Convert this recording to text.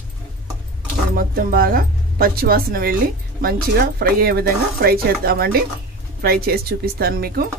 ఇది మొత్తం బాగా పచ్చివాసన వెళ్ళి మంచిగా ఫ్రై అయ్యే విధంగా ఫ్రై చేద్దామండి. ఫ్రై చేసి చూపిస్తాను మీకు.